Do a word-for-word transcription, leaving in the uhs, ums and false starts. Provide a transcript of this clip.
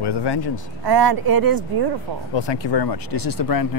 With a vengeance. And it is beautiful. Well, thank you very much. This is the brand new.